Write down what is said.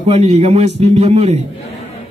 Kwaniriga mwensi mbuya more.